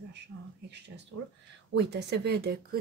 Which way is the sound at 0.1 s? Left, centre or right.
Right.